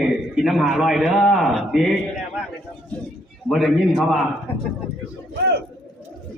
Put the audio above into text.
กินน้ำ500เด้อบิ๊ก บ่ได้ยินเขาว่า